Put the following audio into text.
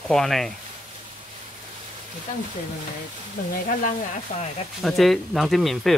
宽呢。会当坐两个，两个较人啊，三个较啊，这人这免费。